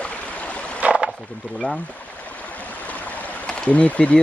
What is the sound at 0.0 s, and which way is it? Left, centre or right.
Stream, left.